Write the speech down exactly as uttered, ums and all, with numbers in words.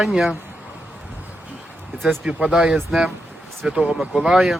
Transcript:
І це співпадає з Днем Святого Миколая.